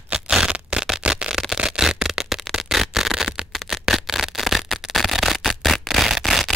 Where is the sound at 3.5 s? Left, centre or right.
Centre.